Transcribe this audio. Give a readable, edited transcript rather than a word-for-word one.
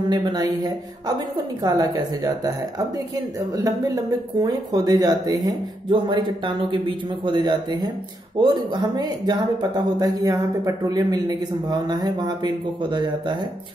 हमने बनाई है। अब इनको निकाला कैसे जाता है? अब देखिए, लंबे लंबे कुएं खोदे जाते हैं जो हमारी चट्टानों के बीच में खोदे जाते हैं, और हमें जहां पे पता होता है कि यहाँ पे पेट्रोलियम मिलने की संभावना है वहां पे इनको खोदा जाता है।